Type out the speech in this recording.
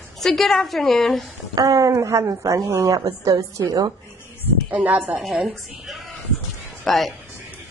So good afternoon. I'm having fun hanging out with those two and that butthead. But.